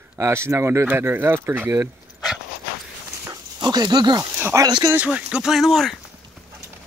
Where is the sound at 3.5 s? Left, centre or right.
Right.